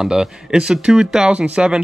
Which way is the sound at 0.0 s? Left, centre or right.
Centre.